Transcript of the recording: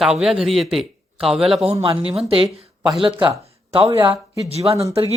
काव्या घरी येते. काव्याला पाहून मानिनी म्हणते, पाहिलं का, काव्या ही जीवानंतर.